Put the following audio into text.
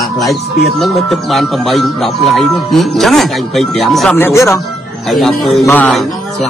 កន្លែងស្ពានហ្នឹងមកទឹកបាន8 10ថ្ងៃហ្នឹង អញ្ចឹង ថ្ងៃ25 ស្លាប់ម្នាក់ទៀតហ៎ ហើយដល់ពេលស្លាប់។